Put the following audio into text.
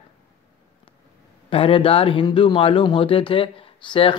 पहरेदार हिंदू मालूम होते थे। शेख।